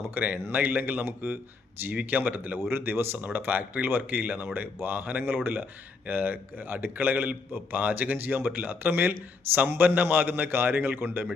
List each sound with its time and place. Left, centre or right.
0.0 s a man's voice: right
2.6 s a man's voice: right